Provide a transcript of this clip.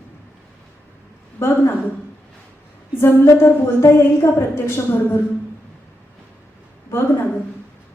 बघ ना गं, जमलं तर बोलता येईल का प्रत्यक्ष भरभरून? बघ ना गं.